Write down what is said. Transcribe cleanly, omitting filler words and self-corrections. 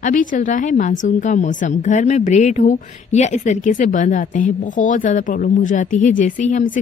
अभी चल रहा है मानसून का मौसम, घर में ब्रेड हो या इस तरीके से बंद आते हैं, बहुत ज़्यादा प्रॉब्लम हो जाती है। जैसे ही हम इसे